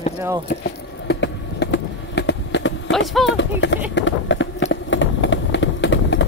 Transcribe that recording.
No. Oh, he's falling again.